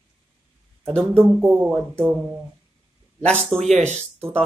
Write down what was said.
Kadumdum ko adtong last 2 years,